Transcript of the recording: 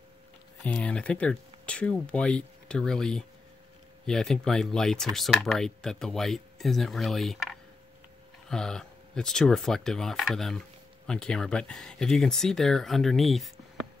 And I think they're too white to really, yeah, I think my lights are so bright that the white isn't really, it's too reflective for them on camera. But if you can see there underneath,